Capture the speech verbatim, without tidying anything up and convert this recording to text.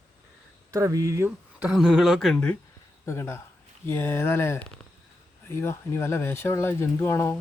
ഇത്ര വീതിയും ഇത്ര നീളമൊക്കെ ഉണ്ട്. ഇതൊക്കെ കണ്ടാ ഏതാലേ. അയ്യോ, ഇനി വല്ല വിഷമുള്ള ജന്തുവാണോ?